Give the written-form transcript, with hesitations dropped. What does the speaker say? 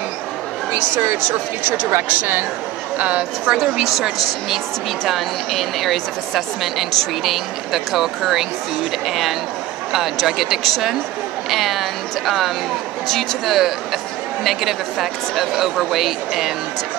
Research or future direction. Further research needs to be done in areas of assessment and treating the co-occurring food and drug addiction. And due to the negative effects of overweight and